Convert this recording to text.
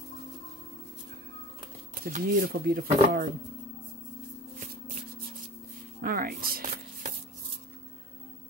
It's a beautiful, beautiful card. All right.